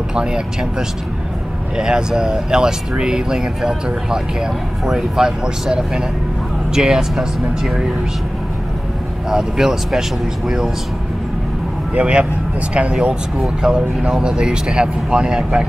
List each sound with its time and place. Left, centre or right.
0.1 s speech: centre
9.3 s speech: centre
11.9 s speech: centre
13.4 s speech: centre